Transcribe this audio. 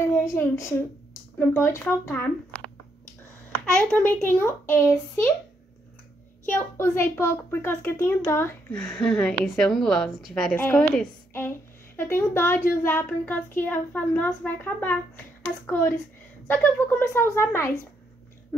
Minha gente, não pode faltar. Aí eu também tenho esse, que eu usei pouco por causa que eu tenho dó. Esse é um gloss de várias cores? É. Eu tenho dó de usar por causa que eu falo, nossa, vai acabar as cores. Só que eu vou começar a usar mais.